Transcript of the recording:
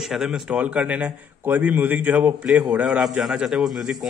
शज़म install कर लेना है। कोई भी म्यूज़िक जो है वो प्ले हो रहा है और आप जानना चाहते हैं वो म्यूज़िक।